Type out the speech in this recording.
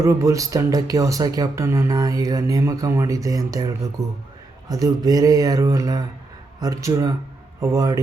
Bulls ತಂಡಕ್ಕೆ ಹೊಸ ಕ್ಯಾಪ್ಟನನ್ನು ಈಗ ನೇಮಕ ಮಾಡಿದೆ ಅಂತ ಹೇಳಬೇಕು. ಅದು ಬೇರೆ ಯಾರೂ ಅಲ್ಲ, ಅರ್ಜುನ ಅವಾರ್ಡಿ.